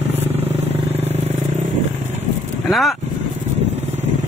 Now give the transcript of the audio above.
Ano?